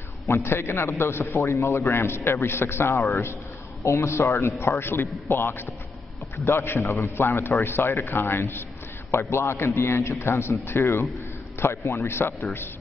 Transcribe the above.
When taken at a dose of 40 milligrams every 6 hours, olmesartan partially blocks the production of inflammatory cytokines by blocking the angiotensin II type 1 receptors.